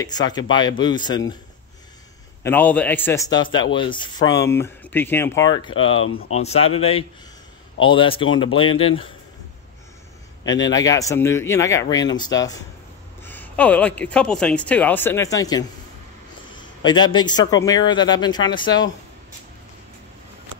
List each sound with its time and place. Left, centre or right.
0.0 s speech: centre
2.4 s speech: centre
10.4 s speech: centre